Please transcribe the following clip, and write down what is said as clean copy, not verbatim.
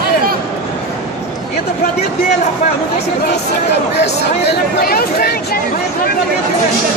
Entra pra dentro dele, Rafael. Não deixa ele passar, não. Vai entrando pra dentro dele. Vai entrando pra dentro dele.